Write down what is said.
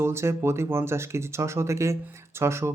চলছে প্রতি 50 কেজি 600 থেকে 600।